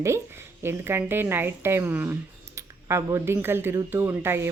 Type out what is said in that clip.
ఎందుకంటే night time ఆ బొద్దింకలు తిరుగుతూ ఉంటాయి.